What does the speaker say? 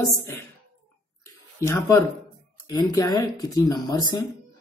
L। यहां पर n क्या है, कितनी नंबर्स हैं।